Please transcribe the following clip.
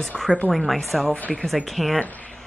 Just crippling myself because I can't